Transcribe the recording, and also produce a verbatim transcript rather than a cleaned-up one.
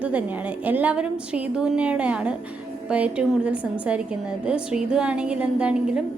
തന്നെയാണ്. എല്ലാവരും ശ്രീതുവിനോടാണ് ഇപ്പോൾ ഏറ്റവും കൂടുതൽ സംസാരിക്കുന്നത്. ശ്രീതു ആണെങ്കിൽ എന്താണെങ്കിലും.